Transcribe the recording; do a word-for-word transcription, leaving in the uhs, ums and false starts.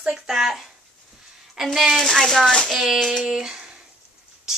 Like that. And then I got a